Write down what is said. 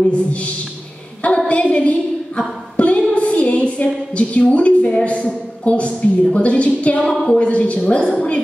Existe. Ela teve ali a plena ciência de que o universo conspira. Quando a gente quer uma coisa, a gente lança para o universo.